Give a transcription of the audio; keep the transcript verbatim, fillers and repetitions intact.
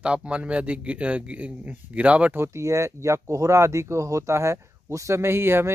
तापमान में अधिक गिरावट होती है या कोहरा अधिक होता है, उस समय ही हमें।